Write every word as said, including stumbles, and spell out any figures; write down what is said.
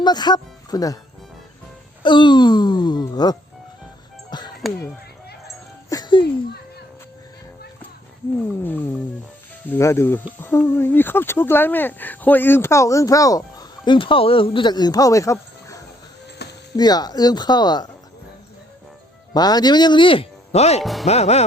มาครับคุณนะ เออ อืมดูฮะดูโอ้ยมีความสุขหลายแม่โอ้ยอึ่งเผาอึ่งเผาอึ่งเผาเออรู้จักอึ่งเผาไหมครับ เนี่ยอึ่งเผาอ่ะ มาดีมันยังดีน้อยมามา